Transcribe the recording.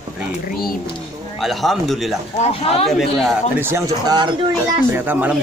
Ribu. Alhamdulillah. Oke, baiklah. Tadi siang sebentar, ternyata malam.